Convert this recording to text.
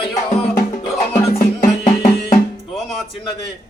అయ్యో దోమలు చిన్నయి, దోమ చిన్నదే.